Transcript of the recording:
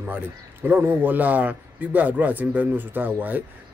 Èdùmàrè. Ọlọ́run ó wọlá gbígbà àdúrà tí ń bẹ nínú oṣù tá a wà yìí.